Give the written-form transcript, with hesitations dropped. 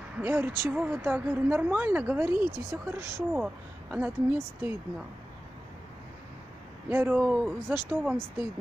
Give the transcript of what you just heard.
Я говорю, чего вы так? Говорю, нормально, говорите, все хорошо. Она говорит, мне стыдно. Я говорю, за что вам стыдно?